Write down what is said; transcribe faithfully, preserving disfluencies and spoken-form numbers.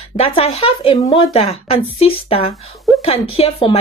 That I have a mother and sister who can care for my.